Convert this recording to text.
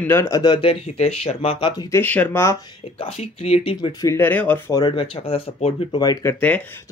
None other than Hitesh Sharma का। तो हितेश शर्मा एक काफ़ी क्रिएटिव मिडफील्डर है और फॉरवर्ड में अच्छा खासा सपोर्ट भी प्रोवाइड करते हैं। तो